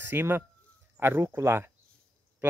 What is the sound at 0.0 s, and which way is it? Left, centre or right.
Speech, right.